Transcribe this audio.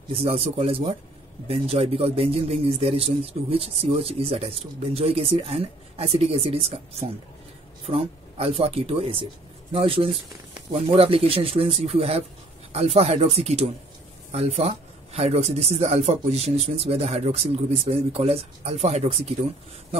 This is also called as what? Benzoic, because benzene ring is there, students, to which COH is attached to. Benzoic acid and acetic acid is formed from alpha keto acid. Now students, one more application, students, if you have alpha hydroxyketone, alpha hydroxy, this is the alpha position, students, where the hydroxyl group is present, we call as alpha hydroxyketone. Now